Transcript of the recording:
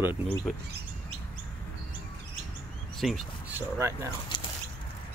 I'd move it. Seems like so right now.